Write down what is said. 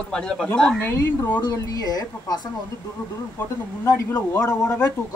Main ரோடுகள்லயே இப்ப பசங்க வந்து டுரு டுருன்னு போட்டு இந்த முன்னாடி வீல ஓட ஓடவே தூக்கம்.